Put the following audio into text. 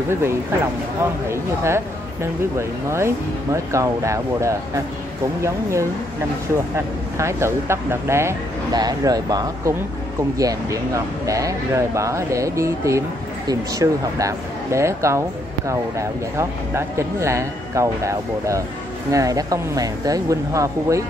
Quý vị có lòng hoan hỷ như thế nên quý vị mới cầu đạo Bồ Đề ha. Cũng giống như năm xưa ha, Thái tử Tất Đạt Đa đã rời bỏ cung vàng điện ngọc, để rời bỏ để đi tìm sư học đạo, để cầu đạo giải thoát, đó chính là cầu đạo Bồ Đề. Ngài đã không màng tới vinh hoa phú quý.